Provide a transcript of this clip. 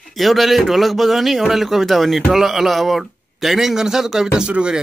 एउटाले ढोलक बजाउने, एउटाले कविता भन्ने। टल अल अब ढ्याङढ्याङ गर्न साथ कविता सुरु गरे।